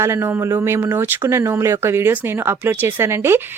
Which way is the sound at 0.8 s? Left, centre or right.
Right.